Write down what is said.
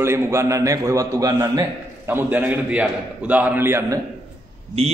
වල එහෙම උගන්වන්නේ නැහැ, කොහෙවත් උගන්වන්නේ නැහැ. නමුත් දැනගෙන තියාගන්න. උදාහරණ ලියන්න.